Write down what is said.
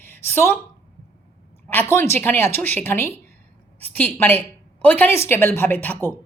So এখন যেখানে আছো সেখানেই স্থির, মানে ওইখানেই স্টেবলভাবে থাকো।